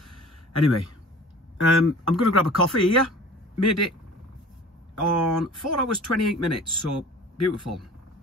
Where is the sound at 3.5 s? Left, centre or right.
Left.